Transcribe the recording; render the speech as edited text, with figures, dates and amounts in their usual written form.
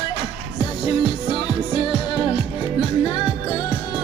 Зачем мне солнце, Монако?